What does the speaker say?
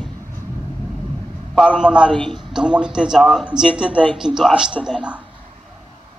Pulmonary ধমনীতে যেতে দেয় কিন্তু আসতে দেয় না।